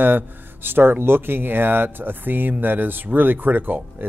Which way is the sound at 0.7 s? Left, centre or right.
Right.